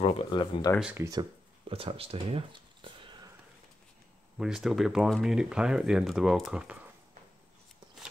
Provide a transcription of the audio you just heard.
Robert Lewandowski to attach to here. Will he still be a Bayern Munich player at the end of the World Cup?